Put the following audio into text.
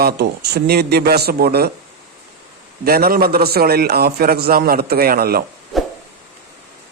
സുന്നി വിദ്യാഭ്യാസ board general മദ്രസകളിൽ half year exam നടത്തുകയാണല്ലോ.